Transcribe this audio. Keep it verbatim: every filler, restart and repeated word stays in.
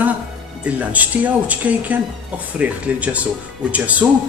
Il-lunch tiegħu ċkejken offrih lil Ġesù u Ġesù.